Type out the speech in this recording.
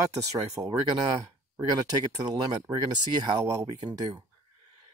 This rifle. We're gonna take it to the limit. We're gonna see how well we can do.